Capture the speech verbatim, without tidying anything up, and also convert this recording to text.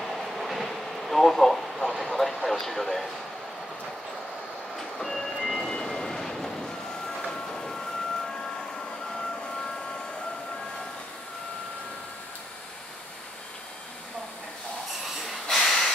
ようこそ、係作用終了です。